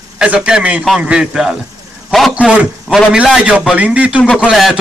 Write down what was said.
Ez a kemény hangvétel. Ha akkor valami lágyabbal indítunk, akkor lehet,